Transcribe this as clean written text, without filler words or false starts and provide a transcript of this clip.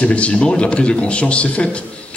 Effectivement, la prise de conscience s'est faite.